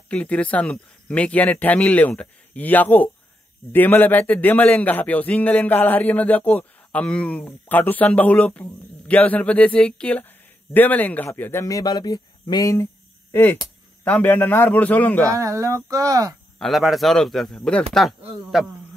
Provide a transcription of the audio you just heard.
කිලි තිරිසන්නුත් මේ කියන්නේ ටැමිල් එවුන්ට. යකෝ දෙමළ පැත්තේ දෙමළෙන් ගහපියව, සිංහලෙන් ගහලා හරියනද යකෝ? කටුස්සන් බහුලව ගැවසෙන ප්‍රදේශයක කියලා දෙමළෙන් ගහපියව. දැන් මේ බලපිය මේ ඉන්නේ. ඒ තාම බෑන්ඩ නාර බොඩ සොල්ලුංග. නල්ල මොක්කෝ. අල්ල පාට සෞරව බුදා තා.